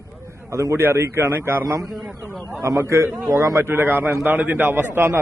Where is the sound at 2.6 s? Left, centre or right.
Right.